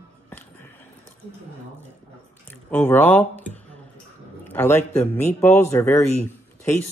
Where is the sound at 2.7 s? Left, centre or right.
Centre.